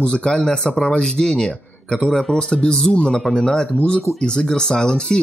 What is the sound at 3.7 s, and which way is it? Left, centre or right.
Speech, left.